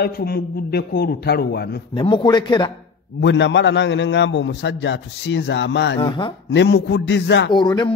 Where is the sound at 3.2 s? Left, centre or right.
Left.